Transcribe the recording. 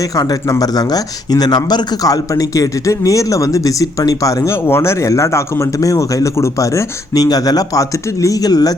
Contact number தாங்க. இந்த நம்பருக்கு கால் பண்ணி கேட்டுட்டு நேரில் வந்து விசிட் பண்ணி பாருங்கள். ஓனர் எல்லா டாக்குமெண்ட்டுமே உங்கள் கையில் கொடுப்பாரு. நீங்கள் அதெல்லாம் பார்த்துட்டு லீகலெல்லாம்.